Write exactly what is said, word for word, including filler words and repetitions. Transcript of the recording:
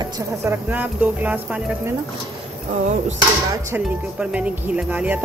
अच्छा खासा रखना, आप दो गिलास पानी रख लेना। और उसके बाद छलनी के ऊपर मैंने घी लगा लिया था।